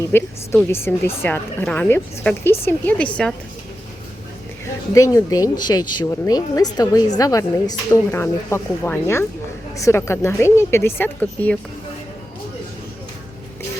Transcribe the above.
180 грамів 48,50. День у день чай чорний, листовий, заварний, 100 грамів пакування, 41 гривня 50 копійок.